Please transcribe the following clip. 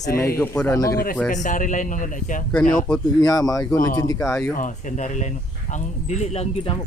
Si Maigo po na nag-request. Secondary line man gud na siya. Kani po niya maigo na jud di kaayo. Oh, secondary line. Ang dili lang gyud amo.